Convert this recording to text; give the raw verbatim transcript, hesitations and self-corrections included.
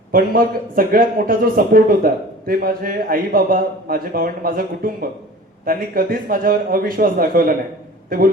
पण मग सगळ्यात मोठा जो सपोर्ट होता ते माझे आई बाबा, माझे भावंड, माझं कुटुंब. त्यांनी कधीच माझ्यावर अविश्वास दाखवला नाही. ते बोलले.